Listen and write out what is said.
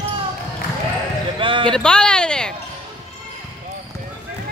Get back. Get the ball out of there.